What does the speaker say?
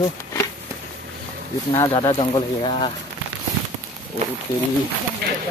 इतना ज़्यादा जंगल है यार, ओ तेरी।